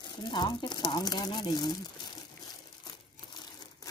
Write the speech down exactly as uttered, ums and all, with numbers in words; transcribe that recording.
Thỉnh thoảng chút trộn cho nó đều.